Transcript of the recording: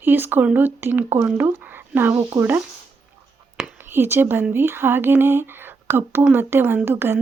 ಈಸ್ಕೊಂಡು ತಿಂದ್ಕೊಂಡು ನಾವು ಕೂಡ ಈಚೆ ಬಂದ್ವಿ. ಹಾಗೆಯೇ ಕಪ್ಪು ಮತ್ತು ಒಂದು.